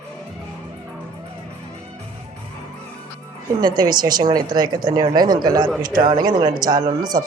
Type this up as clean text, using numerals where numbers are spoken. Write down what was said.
ഇന്നത്തെ വിശേഷങ്ങൾ ഇത്രയൊക്കെ തന്നെയുണ്ടെങ്കിൽ നിങ്ങൾക്ക് എല്ലാവർക്കും ഇഷ്ടമാണെങ്കിൽ നിങ്ങളുടെ ചാനലൊന്ന്.